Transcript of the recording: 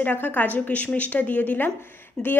রাখা কাজু কিশমিশটা দিয়ে দিলাম। দিয়ে